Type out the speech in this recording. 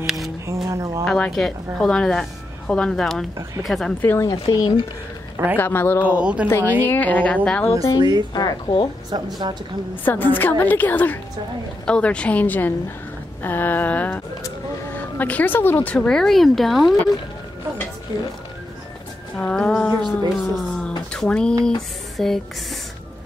Hanging on your wall. I like it. Hold on to that. Hold on to that one. Okay. Because I'm feeling a theme. Right? I've got my little thingy here, and I got that little thing. Sleeve. All right, cool. Something's about to come. Something's coming together. That's right. Oh, they're changing. Like here's a little terrarium dome. Oh, that's cute. Oh, here's the basis. 26.